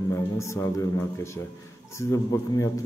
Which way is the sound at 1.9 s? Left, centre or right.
Centre.